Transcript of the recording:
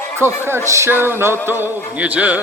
Kochać się, no to w niedzielę.